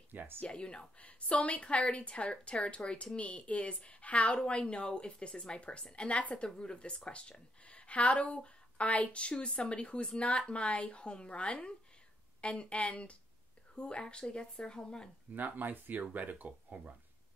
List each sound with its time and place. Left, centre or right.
0.4 s speech: left
15.3 s speech: right